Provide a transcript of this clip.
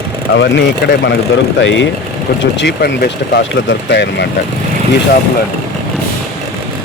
అవన్నీ ఇక్కడే మనకు దొరుకుతాయి. కొంచెం cheap and best కాస్ట్లో దొరుకుతాయి అన్నమాట ఈ షాప్లో.